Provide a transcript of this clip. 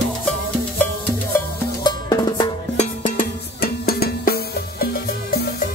(no speech)